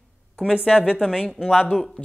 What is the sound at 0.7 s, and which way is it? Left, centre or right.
Speech, right.